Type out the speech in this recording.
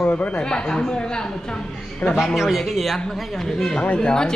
Với cái này 80 là 100. Cái này khác nhau về cái gì anh? Nó khác nhau về cái gì? Nó.